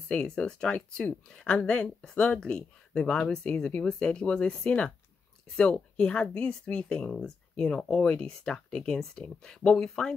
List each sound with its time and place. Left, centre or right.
0.1 s speech: centre